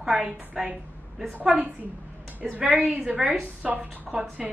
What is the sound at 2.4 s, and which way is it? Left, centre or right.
Speech, right.